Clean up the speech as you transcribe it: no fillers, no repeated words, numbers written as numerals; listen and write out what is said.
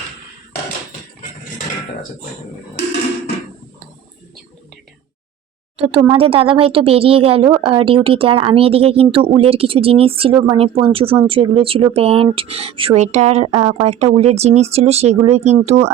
তো তোমাদের দাদাভাই তো বেরিয়ে গেল ডিউটিতে, আর আমি এদিকে কিন্তু উলের কিছু জিনিস ছিল, মানে পঞ্চু টঞ্চু এগুলো ছিল, প্যান্ট, সোয়েটার, কয়েকটা উলের জিনিস ছিল, সেগুলোই কিন্তু।